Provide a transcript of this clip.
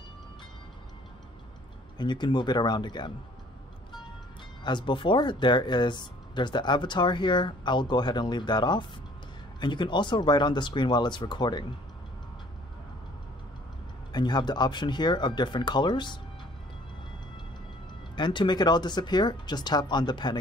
And you can move it around again. As before, there's the avatar here. I'll go ahead and leave that off. And you can also write on the screen while it's recording. And you have the option here of different colors. And to make it all disappear, just tap on the pen.